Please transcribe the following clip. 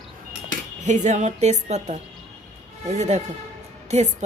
এই যে আমার তেজপাতা, এই যে দেখো তেজপাতা।